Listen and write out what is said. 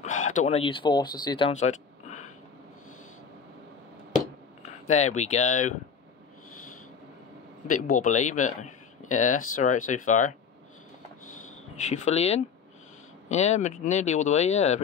I don't want to use force to see the downside. There we go. A bit wobbly, but yeah, that's alright so far. Is she fully in? Yeah, nearly all the way, yeah.